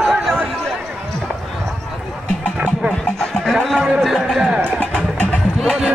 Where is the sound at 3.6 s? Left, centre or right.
Centre.